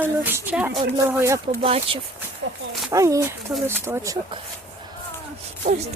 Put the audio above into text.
Ще одного я побачив. А ні, то листочок. Ось.